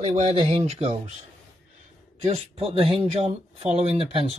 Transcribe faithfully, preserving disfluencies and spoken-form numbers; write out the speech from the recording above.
Where the hinge goes. Just put the hinge on following the pencil.